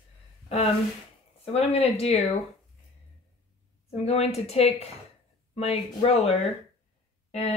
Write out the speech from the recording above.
So what I'm going to do is I'm going to take my roller and